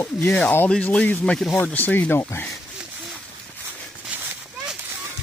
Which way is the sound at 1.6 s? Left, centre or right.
Left.